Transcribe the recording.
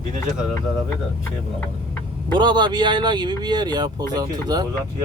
Binecek herhalde arabaya da şey bulamadı. Burada bir yayla gibi bir yer ya Pozantı'da. Pozantı.